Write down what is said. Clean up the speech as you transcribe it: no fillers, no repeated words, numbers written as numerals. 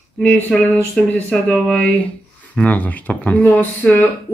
Nije se, ali zato što mi se sad ovaj Ne znam šta pa. nos.